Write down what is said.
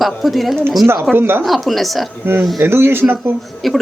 అప్పు తీరలే. ఉందా? అప్పు ఉందా? అప్పు ఉన్నది సార్. ఎందుకు చేసిన అప్పు? ఇప్పుడు.